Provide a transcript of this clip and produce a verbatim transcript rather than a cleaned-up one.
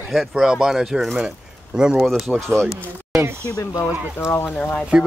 Het for albinos here in a minute. Remember what this looks like. Cuban boas, but they're all in their high Cuban.